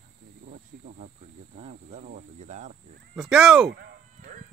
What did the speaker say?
Tell you what, she's gonna have a pretty good time because that horse will get out of here. Let's go.